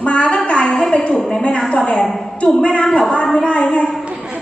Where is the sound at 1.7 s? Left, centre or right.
Left.